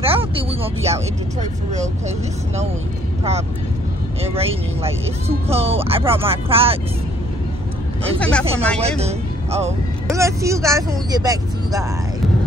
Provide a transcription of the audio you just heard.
I don't think we're going to be out in Detroit for real because it's snowing probably and raining. It's too cold. I brought my Crocs. I'm talking about for Miami. Oh, we're going to see you guys when we get back to you guys.